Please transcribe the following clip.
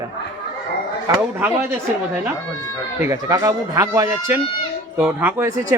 কাকাবু ঢাক বাজাতে এসেছেন কোথায় না? ঠিক আছে, কাকাবু ঢাক বাজাচ্ছেন। তো ঢাকও এসেছে।